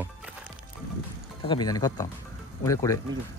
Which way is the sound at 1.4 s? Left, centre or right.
Centre.